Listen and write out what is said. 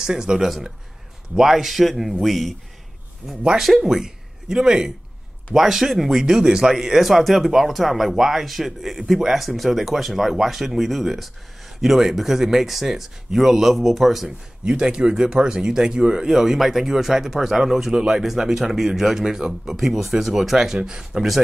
Sense though, doesn't it? Why shouldn't we? Why shouldn't we? You know what I mean? Why shouldn't we do this? Like, that's why I tell people all the time, like, why should people ask themselves that question? Like, why shouldn't we do this? You know what I mean? Because it makes sense. You're a lovable person. You think you're a good person. You think you're, you know, you might think you're an attractive person. I don't know what you look like. This is not me trying to be the judgment of people's physical attraction. I'm just saying.